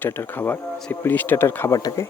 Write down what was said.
Starter খাবার, সেই pre starter খাবারটাকে।